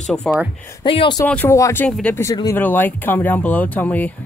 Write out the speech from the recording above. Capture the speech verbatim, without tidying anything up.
So far. Thank you all so much for watching. If you did, be sure to leave it a like, comment down below, tell me.